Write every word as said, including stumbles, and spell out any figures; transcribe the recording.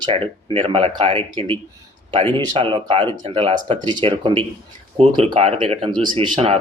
నిర్మల కారెక్కింది. పది నిమిషాల్లో car general ఆసుపత్రి చేరుకుంది. కూతురు కారు దిగటం చూసి విశ్వనాథ్.